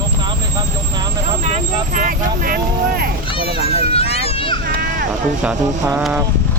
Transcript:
ยกน้ำเลยครับยกน้ำนะครับ ยกน้ำด้วยค่ะยกน้ำด้วย สาธุ สาธุครับ